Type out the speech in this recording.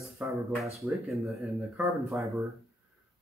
Fiberglass wick and the carbon fiber.